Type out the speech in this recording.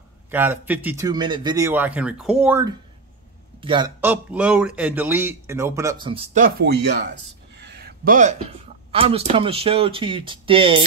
Got a 52-minute video I can record. Got to upload and delete and open up some stuff for you guys. But I'm just coming to show to you today.